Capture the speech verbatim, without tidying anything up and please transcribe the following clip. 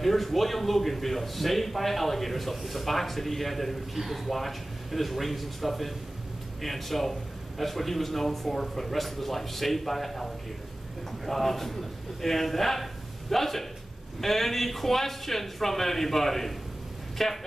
Here's William Luginbill, saved by an alligator. So it's a box that he had that he would keep his watch and his rings and stuff in. And so that's what he was known for for the rest of his life, saved by an alligator. Um, and that does it. Any questions from anybody? Cap.